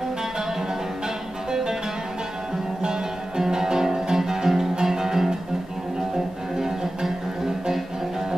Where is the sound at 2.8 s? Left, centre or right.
Right.